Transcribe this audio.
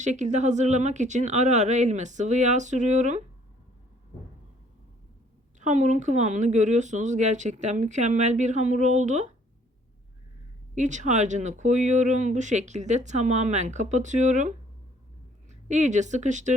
Şekilde hazırlamak için ara ara elime sıvı yağ sürüyorum. Hamurun kıvamını görüyorsunuz. Gerçekten mükemmel bir hamur oldu. İç harcını koyuyorum. Bu şekilde tamamen kapatıyorum. İyice sıkıştırdım.